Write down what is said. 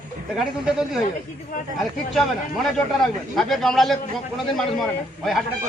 তো গাড়ি তুলতে তুলতে হয়ে যাবে, তাহলে কিচ্ছু হবে না। মনে জোরটা রাখবেন। সাপে কামড়ালে কোনোদিন মানুষ মরে না, ওই হার্ট অ্যাটাক।